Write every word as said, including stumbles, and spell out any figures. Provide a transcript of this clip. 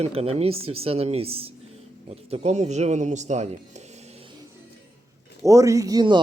На місці, все на місці. От в такому вживаному стані. Оригінал.